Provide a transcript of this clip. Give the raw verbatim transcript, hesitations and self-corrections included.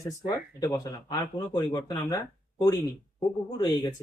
Square এটা বসালাম, আর কোনো পরিবর্তন আমরা করিনি, হুবহু রয়ে গেছে।